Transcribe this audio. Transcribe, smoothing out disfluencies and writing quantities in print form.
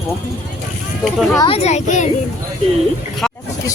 দুটো। খাওয়া যায় কি? কি।